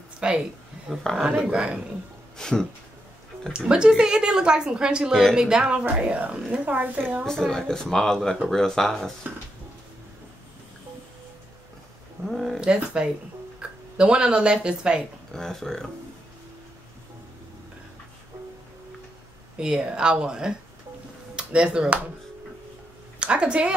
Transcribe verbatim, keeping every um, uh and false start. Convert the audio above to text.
It's fake. The fries Oh, they look grimy. But you see, it did look like some crunchy little Yeah. McDonald's fries. Yeah, it's hard to tell. It's look like a small, look like a real size. All right. That's fake. The one on the left is fake. That's real. Yeah, I won. That's the real one. I can tell.